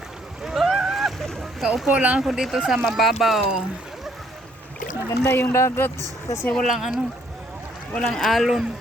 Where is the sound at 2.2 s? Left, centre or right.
Centre.